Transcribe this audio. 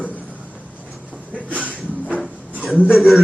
எந்த கேள்வி?